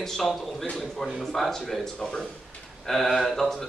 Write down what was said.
Interessante ontwikkeling voor een innovatiewetenschapper. Dat